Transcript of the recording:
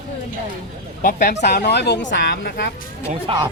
ปอมแปมสาวน้อยวงสามนะครับ องศา